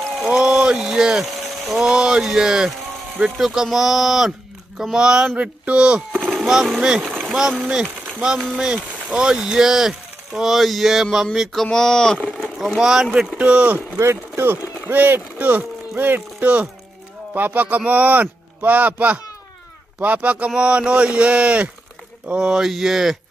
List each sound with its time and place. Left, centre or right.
0.2 s speech: centre
6.1 s a sound: centre
6.4 s speech: centre
11.6 s speech: centre
12.4 s vehicle: centre
12.9 s speech: centre
13.4 s speech: right
13.9 s speech: right
14.5 s a man's voice: right
22.3 s speech: centre